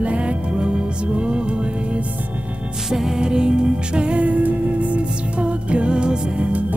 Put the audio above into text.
Black Rolls Royce, setting trends for girls and